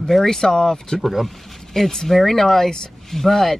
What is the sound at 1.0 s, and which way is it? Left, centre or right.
Speech, centre.